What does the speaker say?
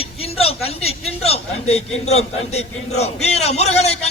கண்டிக்கின்றோம், கண்டிக்கின்றோம், கண்டிக்கின்றோம், கண்டிக்கின்றோம். வீர முருகனை.